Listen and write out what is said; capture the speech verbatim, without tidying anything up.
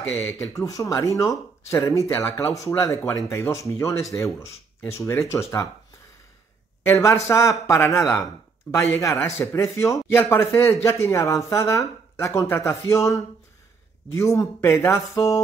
Que, que el club submarino se remite a la cláusula de cuarenta y dos millones de euros. En su derecho está. El Barça para nada va a llegar a ese precio y al parecer ya tiene avanzada la contratación de un pedazo.